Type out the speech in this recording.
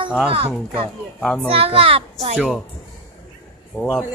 А ну-ка, а ну-ка. Все. Лапка.